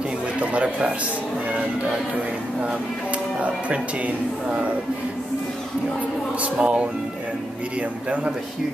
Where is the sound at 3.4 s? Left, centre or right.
Right.